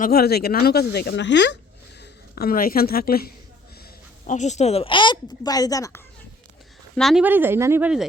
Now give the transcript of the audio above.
ঘরে যাই, নানুর কাছে যাই আমরা। হ্যাঁ, আমরা এখানে থাকলে অসুস্থ হয়ে যাবো। এক বাইরে জানা, নানি বাড়ি যাই, নানি বাড়ি যাই।